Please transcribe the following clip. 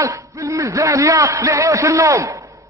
في الميزانية لحياة النوم.